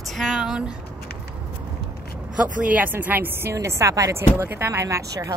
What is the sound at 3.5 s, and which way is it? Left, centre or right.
Speech, right.